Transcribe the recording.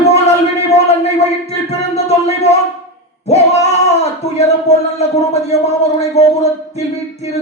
போல் அல்வினை போல் அன்னை வயிற்றில் பிறந்த தொல்லை போல் போகா துயரம் போல் நல்ல குணமதிய மாமருணை கோபுரத்தில் வீற்றிரு.